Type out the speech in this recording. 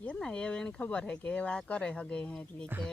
ને એને ખબર હે કે એવા કરે હગે હે એટલે કે.